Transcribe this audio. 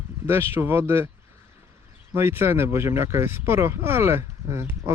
Deszczu, wody, no i ceny, bo ziemniaka jest sporo, ale